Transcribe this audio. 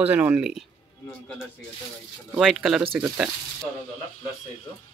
Thousand only. ಇನ್ನೊಂದು colour ಸಿಗುತ್ತೆ, white colour. White colour ಸಿಗುತ್ತೆ. ಬರೋದಲ್ಲ, ಪ್ಲಸ್ ಸೈಜು.